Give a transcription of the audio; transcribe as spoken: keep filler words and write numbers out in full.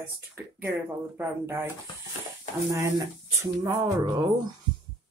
To get rid of all the brown dye, and then tomorrow.